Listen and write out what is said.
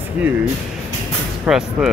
Huge. Let's press this.